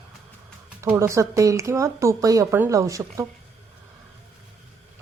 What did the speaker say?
थोडंसं तेल किंवा तूपही आपण लावू शकतो.